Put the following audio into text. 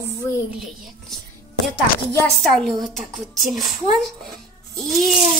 Выглядит. Итак, я ставлю вот так вот телефон и.